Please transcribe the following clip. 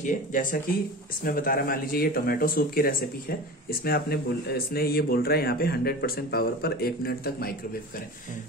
ये जैसा कि इसमें बता रहा है, मान लीजिए ये टोमेटो सूप की रेसिपी है, इसमें इसने ये बोल रहा है यहाँ पे 100% पावर पर 1 मिनट तक माइक्रोवेव करें।